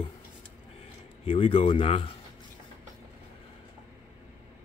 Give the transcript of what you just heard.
Here we go now.